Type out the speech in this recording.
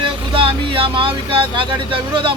सुद्धा आम्ही या महाविकास आघाडीच्या विरोधामध्ये.